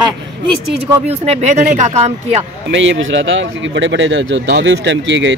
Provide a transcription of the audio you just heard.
है, इस चीज को भी उसने भेदने का काम किया। मैं ये पूछ रहा था क्योंकि बड़े बड़े जो दावे उस टाइम किए गए।